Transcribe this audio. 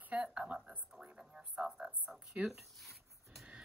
Kit. I love this Believe in Yourself. That's so cute.